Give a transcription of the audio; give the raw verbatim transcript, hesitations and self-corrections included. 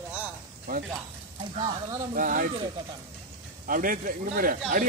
ஆயிடுச்சு. அப்படியே இங்க பாரு, அடி.